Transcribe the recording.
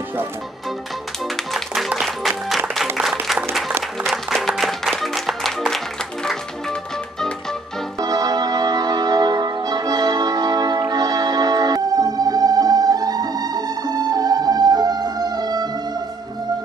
Շատ։